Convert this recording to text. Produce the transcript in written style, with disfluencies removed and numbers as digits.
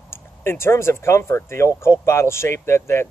In terms of comfort, the old Coke bottle shape that